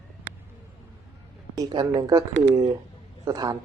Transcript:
อีกอันหนึ่งก็คือสถาน